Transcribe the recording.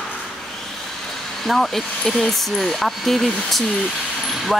Now it is updated to